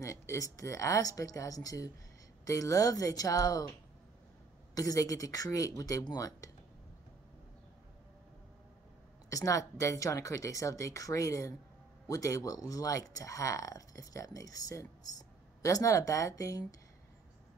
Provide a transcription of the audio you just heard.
It's the aspect as into they love their child because they get to create what they want. It's not that they're trying to create themselves, they're creating what they would like to have, if that makes sense. But that's not a bad thing.